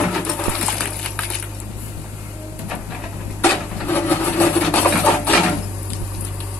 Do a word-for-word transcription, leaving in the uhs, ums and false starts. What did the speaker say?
(no speech)